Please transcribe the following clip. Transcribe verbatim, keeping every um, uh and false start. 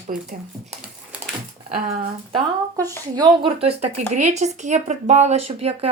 Пити. Е, також йогурт ось такий греческий я придбала, щоб як.